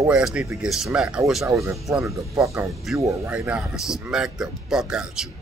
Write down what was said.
Your ass need to get smacked. I wish I was in front of the fucking viewer right now. I smack the fuck out you.